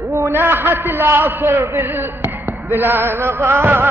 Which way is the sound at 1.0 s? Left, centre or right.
Right.